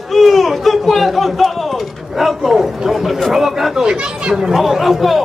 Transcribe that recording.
¡Tú puedes con todos! ¡Glauco! ¡Vamos, Kratos! ¡Vamos, Glauco!